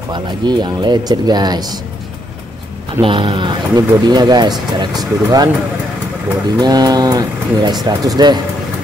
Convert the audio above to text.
Apalagi yang lecet guys. Nah, ini bodinya guys, secara keseluruhan bodinya nilai 100 deh.